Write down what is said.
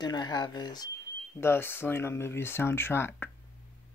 Then I have is the Selena movie soundtrack.